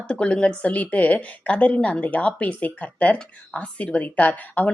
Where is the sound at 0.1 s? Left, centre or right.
Centre.